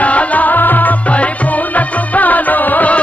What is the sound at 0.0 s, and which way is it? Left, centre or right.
Music, left.